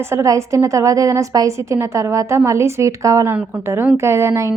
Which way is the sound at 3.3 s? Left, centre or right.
Right.